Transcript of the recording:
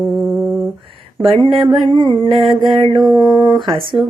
ಬಣ್ಣ ಬಣ್ಣಗಳು ಹಸು.